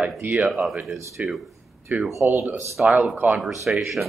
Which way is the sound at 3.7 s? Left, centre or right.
Centre.